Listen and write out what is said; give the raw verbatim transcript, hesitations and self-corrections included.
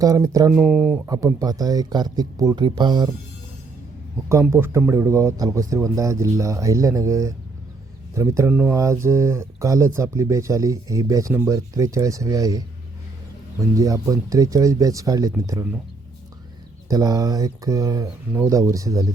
नमस्कार मित्रांनो, आपण पाहताय कार्तिक पोल्ट्री फार्म, मुक्काम पोस्ट मढेवडगाव, तालुका श्रीगोंदा, जिल्हा अहिल्यानगर. तर मित्रांनो, आज कालच आपली बॅच आली. ही बॅच नंबर त्रेचाळीसावी आहे. म्हणजे आपण त्रेचाळीस बॅच काढलेत मित्रांनो. त्याला एक नऊ दहा वर्ष झाली.